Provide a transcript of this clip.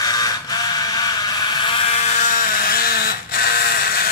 (no speech)